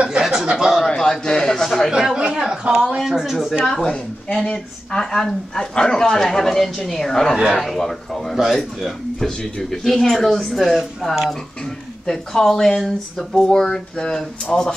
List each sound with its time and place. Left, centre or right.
0.2 s chuckle: centre
0.6 s speech: centre
0.8 s a man's voice: centre
1.6 s speech: centre
1.9 s a sound: centre
3.0 s speech: centre
3.6 s speech: centre
9.6 s speech: centre
12.1 s speech: centre